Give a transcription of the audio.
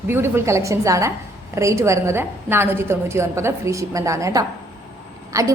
Beautiful collections ആണ്. Rate വരുന്നത് 499, free shipment ആണ് കേട്ടോ.